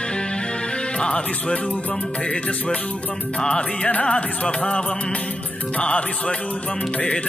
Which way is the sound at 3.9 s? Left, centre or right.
Left.